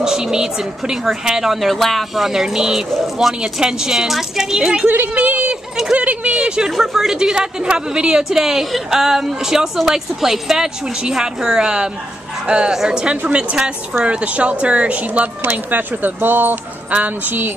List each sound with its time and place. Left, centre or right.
0.0 s a woman's voice: centre
4.8 s a woman's voice: right
5.1 s a sound: right
5.9 s speech: right
6.3 s a woman's voice: centre
6.7 s a woman's voice: centre; by 15.2 s right
15.4 s speech: right